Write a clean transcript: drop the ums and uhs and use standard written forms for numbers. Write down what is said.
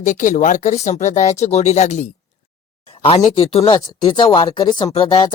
देखील वारकरी संप्रदायाची गोडी लागली आणि तिथूनच तिचा वारकरी संप्रदायाचा.